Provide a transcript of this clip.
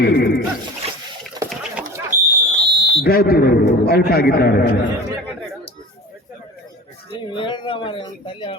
ಗೌತೂರವರು out ಆಗಿದ್ದಾರೆ.